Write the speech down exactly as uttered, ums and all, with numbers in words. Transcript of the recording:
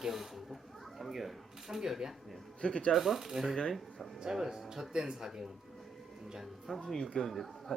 개월 정도? 삼 개월. 삼 개월이야? 네. 그렇게 짧아? 병장이? 짧아졌어. 저 땐 사 개월. 굉장히. 삼십육 개월인데.